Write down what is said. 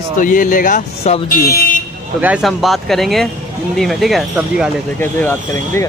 तो ये लेगा सब्जी। तो गाइस हम बात करेंगे हिंदी में, ठीक है, सब्जी वाले से कैसे बात करेंगे, ठीक है।